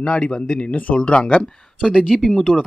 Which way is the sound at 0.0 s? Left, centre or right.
Left.